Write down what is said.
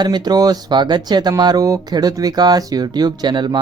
મિત્રો, સ્વાગત છે તમારું ખેડૂત વિકાસ યુટ્યુબ ચેનલમાં.